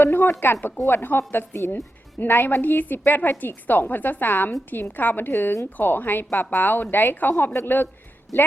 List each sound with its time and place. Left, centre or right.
0.0 s a woman's voice: left